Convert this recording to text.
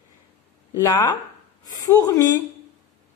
La fourmi.